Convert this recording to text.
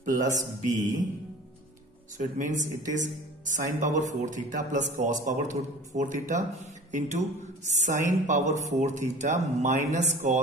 plus b. So it means it is sine power 4 theta plus cos power 4 theta into sine power 4 theta minus cos.